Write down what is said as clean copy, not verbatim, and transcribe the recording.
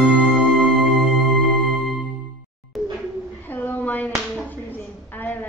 Hello, my name is Hijin. I